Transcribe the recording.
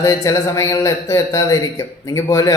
അത് ചില സമയങ്ങളിൽ എത്താതെ ഇരിക്കും. എങ്കിൽ പോലും.